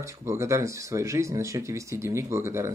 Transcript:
Благодарности в своей жизни, начнете вести дневник благодарности.